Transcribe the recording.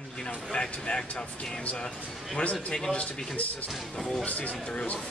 You know, back-to-back tough games. What has it taken just to be consistent the whole season through as a